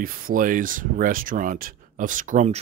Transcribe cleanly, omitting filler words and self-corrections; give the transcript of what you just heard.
Vlei's restaurant of